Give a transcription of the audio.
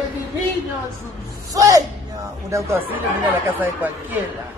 Divino, es un sueño. Un auto así le viene a la casa de cualquiera.